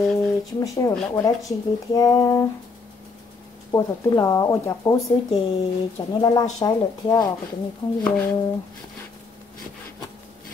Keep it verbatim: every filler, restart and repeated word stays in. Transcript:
Chúng mình sẽ là ở đây chỉ đi theo ô thầu tư lò ô cho cố xứ chị cho nên là la sai lợi theo của chúng mình không giờ.